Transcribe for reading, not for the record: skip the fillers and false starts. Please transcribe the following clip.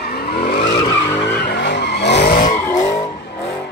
(no speech)